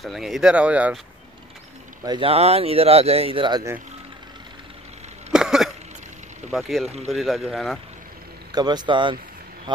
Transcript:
चलेंगे। इधर आओ यार भाईजान, इधर आ जाएं, इधर आ जाएं। तो बाकी अल्हम्दुलिल्लाह जो है ना कब्रिस्तान।